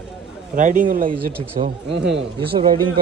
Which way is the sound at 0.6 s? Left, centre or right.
Right.